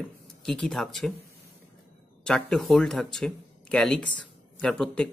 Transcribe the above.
কি কি থাকছে? চারটে হোল্ড থাকছে, ক্যালিক্স, যার প্রত্যেক।